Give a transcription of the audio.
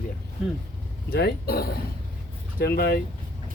যাই, stand by.